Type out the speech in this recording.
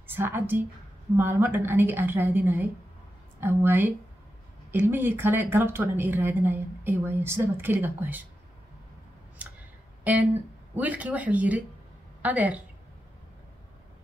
Saacaddii maalmo dhan aniga aan raadinayay aan waayey, ilmihii kale galabtoo dhan ay raadinayeen ay waayeen, sidabaad keligaa ku heshay? Wiilkii wuxuu yiri, adeer.